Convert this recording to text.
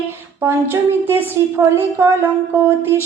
পঞ্চমীতে শ্রীফলে কলঙ্ক অতি।